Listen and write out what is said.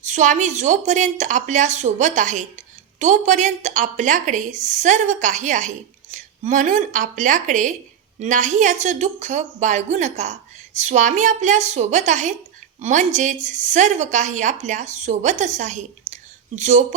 स्वामी जोपर्यंत आपल्या सोबत आहेत तोपर्यंत आपल्याकडे सर्व काही आहे. म्हणून आपल्याकडे नाही याचं दुःख बाळगू नका. स्वामी आपल्या सोबत आहेत म्हणजेच सर्व काही आपल्या सोबतच आहे. जो.